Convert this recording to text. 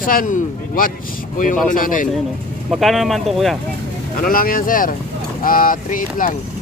Sun watch po yung ano natin. 2,000 watts, ayun, oh. Magkano naman to, kuya? Ano lang yan, sir? 3.8 lang.